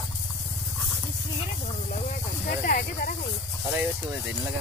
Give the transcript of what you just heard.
अरे, उसको नहीं लगा।